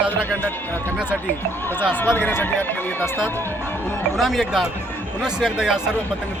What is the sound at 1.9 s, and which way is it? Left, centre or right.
Speech, left.